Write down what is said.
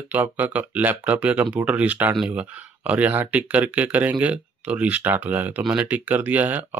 तो आपका लैपटॉप या कंप्यूटर रिस्टार्ट नहीं होगा, और यहाँ टिक करके करेंगे तो रीस्टार्ट हो जाएगा। तो मैंने टिक कर दिया है।